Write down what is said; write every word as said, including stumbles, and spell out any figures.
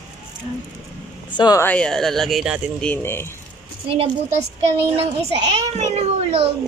So, ay, lalagay natin din eh. May nabutas kaninang isa. Eh, may nahulog.